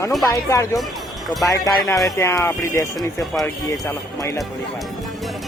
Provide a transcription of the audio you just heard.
અનુ બાઈક કાઢજો. તો બાઈક આવીને હવે ત્યાં આપણી ડેસ્ટિનેશન પર ગઈએ. ચાલો, મહિલા થોડીક વાર.